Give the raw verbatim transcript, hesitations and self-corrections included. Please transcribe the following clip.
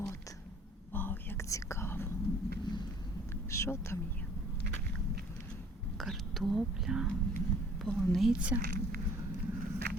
От, вау, як цікаво. Що там є? Картопля, полуниця.